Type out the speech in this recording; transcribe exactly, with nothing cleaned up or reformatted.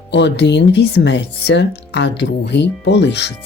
Один візьметься, а другий полишиться.